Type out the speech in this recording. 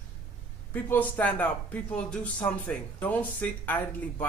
People stand up, people do something. Don't sit idly by.